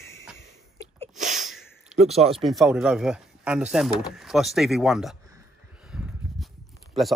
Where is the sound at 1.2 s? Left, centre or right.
Right.